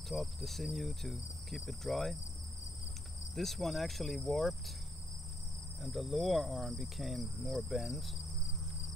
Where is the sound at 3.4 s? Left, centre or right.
Centre.